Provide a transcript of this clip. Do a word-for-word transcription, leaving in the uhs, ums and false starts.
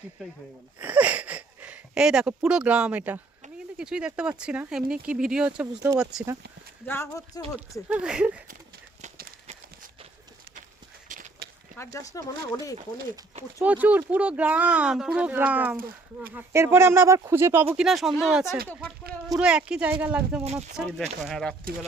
এই দেখো পুরো গ্রাম এটা। আমি কিন্তু কিছুই দেখতে পাচ্ছি না, এমনি কি ভিডিও হচ্ছে বুঝতেও পারছি না। যা হচ্ছে হচ্ছে। আর যাস না, মানে অনেক অনেক প্রচুর, পুরো গ্রাম, পুরো গ্রাম। এরপরে আমরা আবার খুঁজে পাবো কিনা সন্দেহ আছে। পুরো একই জায়গা লাগছে মনে হচ্ছে। দেখো, হ্যাঁ, রাত্রিবেলা।